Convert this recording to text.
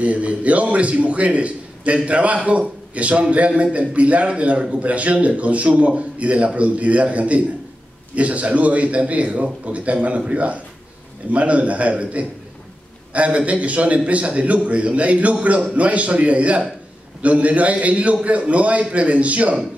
De hombres y mujeres del trabajo que son realmente el pilar de la recuperación del consumo y de la productividad argentina. Y esa salud hoy está en riesgo porque está en manos privadas, en manos de las ART. ART que son empresas de lucro, y donde hay lucro no hay solidaridad, donde no hay lucro no hay prevención.